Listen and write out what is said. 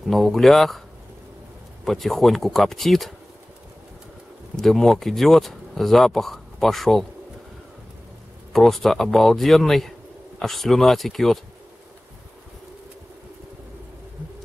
На углях потихоньку коптит. Дымок идет, запах пошел просто обалденный, аж слюна текет.